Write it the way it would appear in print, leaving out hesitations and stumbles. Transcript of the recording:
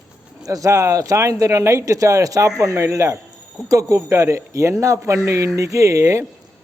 சாயந்தரம் நைட்டு சாப்பிட்ணும் இல்லை, குக்கை கூப்பிட்டாரு. என்ன பண்ணு இன்றைக்கி?